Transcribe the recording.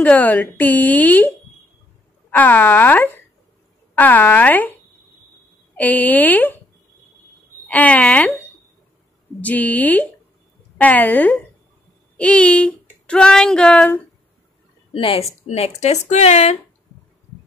T R I A N G L E, triangle. Next is square.